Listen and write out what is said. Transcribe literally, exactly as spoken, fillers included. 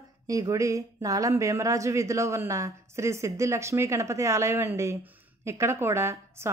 ఈ గుడి నాళం భీమరాజు వీధిలో ఉన్న శ్రీ సిద్ధి లక్ష్మీ గణపతి ఆలయం అండి. ఇక్కడ కూడా.